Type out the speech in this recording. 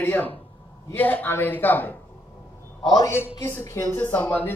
Stadium ये है America में, और ये किस खेल से संबंधित?